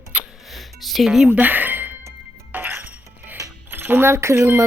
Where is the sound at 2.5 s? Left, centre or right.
Right.